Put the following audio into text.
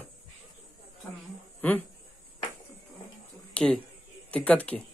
की दिक्कत की?